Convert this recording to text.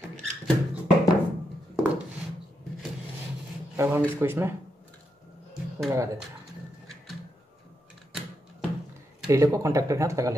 अब हम इसको इसमें लगा देते हैं, रिले को कॉन्टैक्टर के साथ लगा लेते हैं।